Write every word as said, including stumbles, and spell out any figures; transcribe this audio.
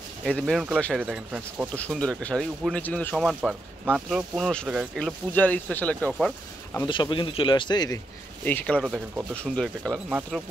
এই যে maroon colour sari দেখেন ফ্রেন্ডস, কত সুন্দর একটা শাড়ি, উপর নিচে কিন্তু সমান পার, মাত্র পনেরোশো টাকা। এগুলো পূজার স্পেশাল একটা অফার আমাদের শপে কিন্তু চলে আসছে। এই যে এই কালারটা দেখেন কত সুন্দর একটা কালার, মাত্র।